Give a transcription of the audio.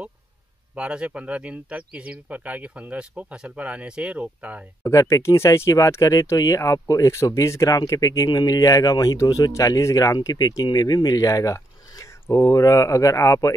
12 से 15 दिन तक किसी भी प्रकार की फंगस को फसल पर आने से रोकता है। अगर पैकिंग साइज़ की बात करें तो ये आपको 120 ग्राम के पैकिंग में मिल जाएगा, वहीं 240 ग्राम की पैकिंग में भी मिल जाएगा। और अगर आप